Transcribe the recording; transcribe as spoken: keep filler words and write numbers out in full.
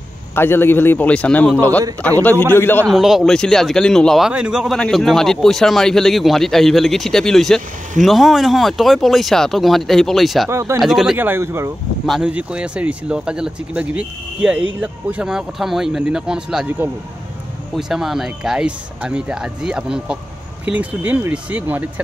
কাজিয়া লাগি পেলাই পলাইছা নে মোৰ লগত? আগতে ভিডিঅ'বিলাকত মোৰ লগত ওলাইছিলি, আজিকালি নোলাৱা। তই এনেকুৱা কৰিব নালাগিছিল। তই গুৱাহাটীত পইচা মাৰি পেলাই কি গুৱাহাটীত আহি পেলাই কি থিতাপি লৈছে? নহয় নহয়, তই পলাইছা, তই গুৱাহাটীত আহি পলাইছা। আজিকালি কিয় লাগি গৈছো বাৰু? মানুহ যি কৈ আছে ঋষিৰ লগত কাজিয়া লাগছি কিবা কিবি, কিয় এইবিলাক পইচা মৰাৰ কথা মই ইমান দিনে কোৱা নাছিলোঁ, আজি ক'লোঁ। পইচা মৰা নাই গাইছ। আমি এতিয়া আজি আপোনালোকক ফিলিংছটো দিম, ঋষি গুৱাহাটীত।